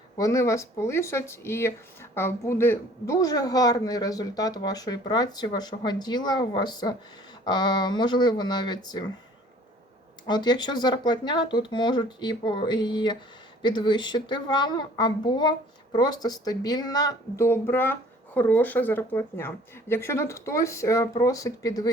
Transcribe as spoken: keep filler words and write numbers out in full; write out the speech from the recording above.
Вони вас полишать, і буде дуже гарний результат вашої праці, вашого діла. У вас, можливо, навіть, от якщо зарплатня, тут можуть і її підвищити вам, або просто стабільна, добра, хороша зарплатня. Якщо тут хтось просить підвищити,